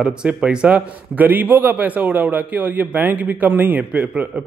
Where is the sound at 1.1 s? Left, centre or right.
Right.